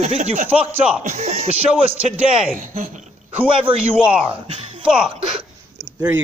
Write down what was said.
You fucked up. The show is today. Whoever you are. Fuck. There you